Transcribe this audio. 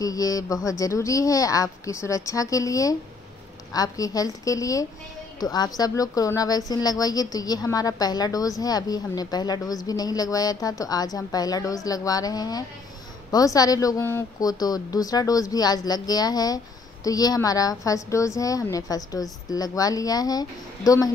कि ये बहुत ज़रूरी है आपकी सुरक्षा के लिए, आपकी हेल्थ के लिए। तो आप सब लोग कोरोना वैक्सीन लगवाइए। तो ये हमारा पहला डोज़ है, अभी हमने पहला डोज़ भी नहीं लगवाया था, तो आज हम पहला डोज़ लगवा रहे हैं। बहुत सारे लोगों को तो दूसरा डोज़ भी आज लग गया है। तो ये हमारा फर्स्ट डोज़ है, हमने फर्स्ट डोज़ लगवा लिया है। 2 महीने।